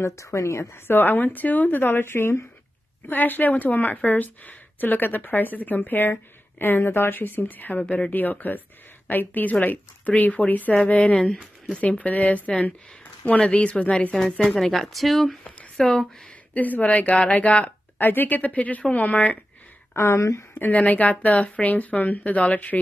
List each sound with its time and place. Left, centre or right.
0.0 s a woman's voice: left
0.8 s speech: left
3.1 s speech: left
14.6 s a woman's voice: centre
15.8 s speech: centre
16.5 s speech: left
17.9 s speech: left
20.0 s speech: left
20.7 s speech: left